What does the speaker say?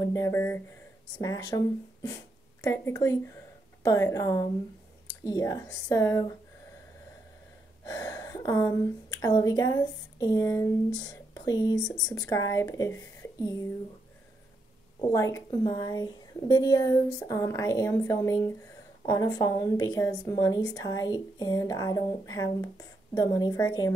Would never smash them, technically, but yeah, so I love you guys, and please subscribe if you like my videos. I am filming on a phone because money's tight and I don't have the money for a camera.